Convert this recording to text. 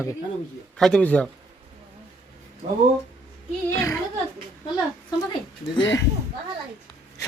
খাইতে বুঝি। বাবু। কি বলো তো, বলো সম্পদে। দিদি।